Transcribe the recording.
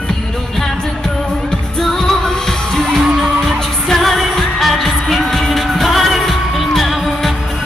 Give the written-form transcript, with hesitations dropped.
You don't have to go. Don't. Do you know what you started? I just came here to party, but now we're up.